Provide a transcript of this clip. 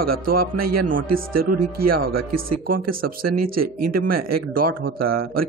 होगा तो आपने यह नोटिस जरूर ही किया होगा कि सिक्कों के सबसे नीचे इंड में एक डॉट होता है और।